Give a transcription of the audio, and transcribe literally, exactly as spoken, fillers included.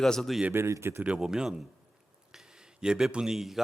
가서도 예배를 이렇게 드려보면 예배 분위기가.